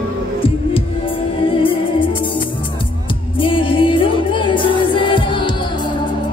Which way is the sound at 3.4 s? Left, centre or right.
Left.